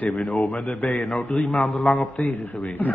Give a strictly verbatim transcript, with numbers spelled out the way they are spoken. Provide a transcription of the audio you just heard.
Zei mijn oom, en daar ben je nou drie maanden lang op tegen geweest.